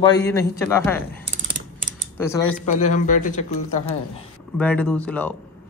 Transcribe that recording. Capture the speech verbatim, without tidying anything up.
भाई ये नहीं चला है, तो इसका इस पहले हम बैटरी चेक लेता है। बैटरी दूर से लाओ।